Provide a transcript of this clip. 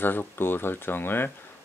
속도 설정을.